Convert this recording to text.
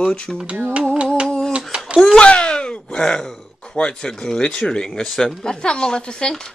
What you do? Whoa, whoa, quite a glittering assembly. That's not Maleficent.